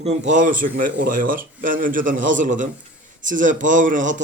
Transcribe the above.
Bugün power sökme olayı var. Ben önceden hazırladım. Size power'ın hata